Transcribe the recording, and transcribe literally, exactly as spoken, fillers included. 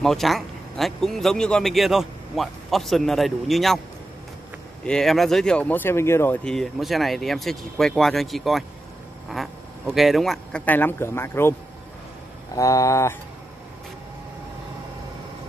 Màu trắng. Đấy, cũng giống như con bên kia thôi, mọi option là đầy đủ như nhau. Thì em đã giới thiệu mẫu xe bên kia rồi, thì mẫu xe này thì em sẽ chỉ quay qua cho anh chị coi. Đó, ok đúng không ạ? Các tay nắm cửa mạ chrome. À,